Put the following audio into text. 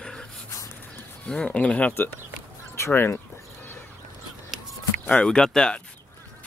I'm gonna have to try and... All right, we got that.